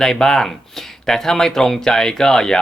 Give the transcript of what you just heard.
ได้บ้าง แต่ถ้าไม่ตรงใจก็อย่า